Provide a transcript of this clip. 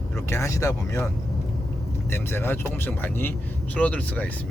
이렇게 하시다 보면 냄새가 조금씩 많이 줄어들 수가 있습니다.